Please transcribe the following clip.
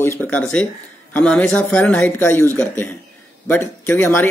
इस प्रकार से हम हमेशा फ़ारेनहाइट का यूज करते हैं, बट क्योंकि हमारी